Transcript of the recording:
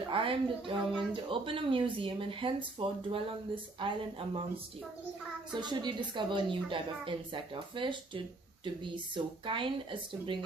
I am determined to open a museum and henceforth dwell on this island amongst you. So should you discover a new type of insect or fish, to be so kind as to bring